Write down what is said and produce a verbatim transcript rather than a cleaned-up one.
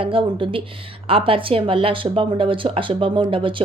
ఉంటుంది. ఆ పరిచయం వల్ల శుభం ఉండవచ్చు, అశుభము ఉండవచ్చు.